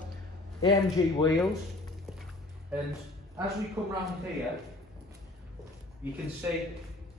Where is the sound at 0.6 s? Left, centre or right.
Centre.